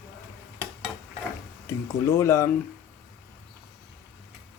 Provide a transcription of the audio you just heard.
Tingkulo lang.